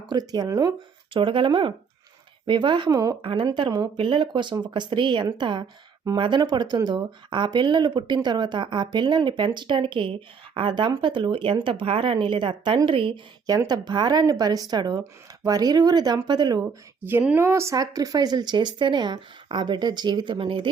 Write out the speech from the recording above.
ఆకృత్యాలను చూడగలమా? వివాహము అనంతరము పిల్లల కోసం ఒక స్త్రీ ఎంత మదన పడుతుందో, ఆ పిల్లలు పుట్టిన తర్వాత ఆ పిల్లల్ని పెంచడానికి ఆ దంపతులు ఎంత భారాన్ని లేదా తండ్రి ఎంత భారాన్ని భరిస్తాడో, వారిరువురు దంపతులు ఎన్నో సాక్రిఫైజులు చేస్తేనే ఆ బిడ్డ జీవితం అనేది.